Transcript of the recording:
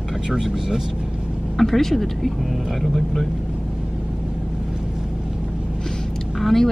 Pictures exist? I'm pretty sure they do. I don't think they do. Anyway.